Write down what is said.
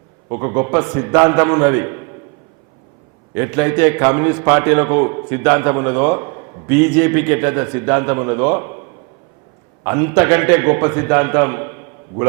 ఒక గొప్ప సిద్ధాంతం ఉన్నది. ఎట్లయితే కమ్యూనిస్ట్ పార్టీలకు సిద్ధాంతం ఉన్నదో, బీజేపీకి ఎట్లయితే సిద్ధాంతం ఉన్నదో, అంతకంటే గొప్ప సిద్ధాంతం.